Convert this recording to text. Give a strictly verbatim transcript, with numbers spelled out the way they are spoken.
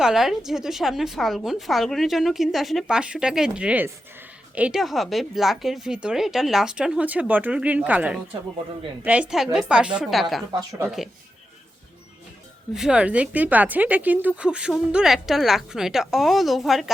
Colour, যেহেতু সামনে ফাল্গুন, ফাল্গুনের জন্য কিন্তু আসলে পাঁচশো টাকায় ড্রেস। এটা হবে ব্ল্যাকের ভিতরে। এটা লাস্ট ওয়ান হচ্ছে bottle green colour. হচ্ছে আপু bottle green. Price থাকবে পাঁচশো টাকা। পাঁচশো টাকা। ওকে ভিউয়ার, দেখতেই পাচ্ছেন, এটা কিন্তু খুব সুন্দর একটা লাখনৌ, এটা অল ওভার।